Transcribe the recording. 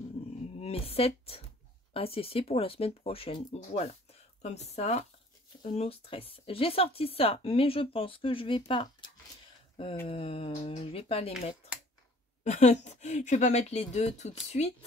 Mes 7 ACC pour la semaine prochaine. Voilà. Comme ça, no stress. J'ai sorti ça, mais je pense que je vais pas les mettre. Je vais pas mettre les deux tout de suite.